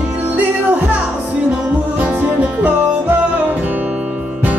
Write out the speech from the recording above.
Little house in the woods in the clover.